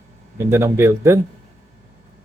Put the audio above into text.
Ganda ng build din.